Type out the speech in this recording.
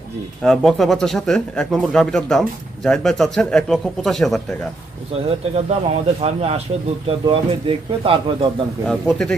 জি। বকনা বাচ্চার সাথে 1 নম্বর গাভীটার দাম জাহিদ ভাই চাচ্ছেন 1,85,000 টাকা। 85,000 টাকার দাম। আমাদের ফার্মে আসবে, দুধটা দোয়াবে, দেখবে, তারপরে দরদাম করবে। প্রতিটি।